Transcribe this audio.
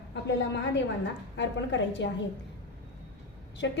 आपल्याला महादेवांना अर्पण करायची आहे. शक्य.